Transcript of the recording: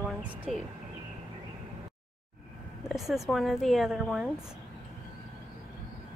Ones too. This is one of the other ones.